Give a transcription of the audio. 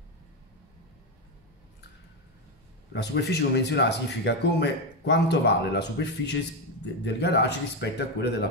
La superficie convenzionale significa quanto vale la superficie del garage rispetto a quella.